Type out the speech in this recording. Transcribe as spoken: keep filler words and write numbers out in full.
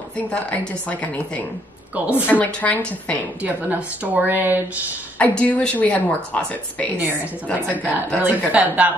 Think that I dislike anything. Goals. I'm like trying to think. Do you have enough storage? I do wish we had more closet space. That's a good, that. Really That's a good one. fed That.